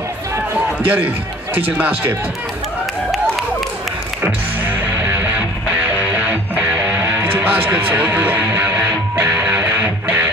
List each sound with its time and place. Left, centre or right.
0.8 s speech: right
7.3 s speech: right
9.4 s music: right